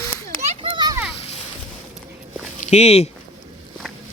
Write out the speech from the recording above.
কি?